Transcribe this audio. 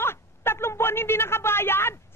3 buwan hindi nakabayad!